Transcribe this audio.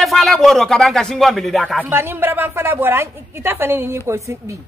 Fala boro ka ban ka singo bili da kaki. Mba ni n bara ban fala bora, i ta fani ni ko bi.